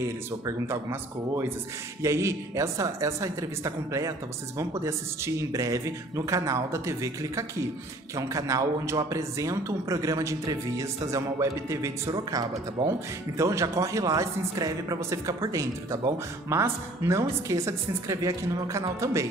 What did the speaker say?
Eles, vou perguntar algumas coisas. E aí, essa entrevista completa vocês vão poder assistir em breve no canal da TV Clica Aqui, que é um canal onde eu apresento um programa de entrevistas, é uma web TV de Sorocaba, tá bom? Então já corre lá e se inscreve para você ficar por dentro, tá bom? Mas não esqueça de se inscrever aqui no meu canal também.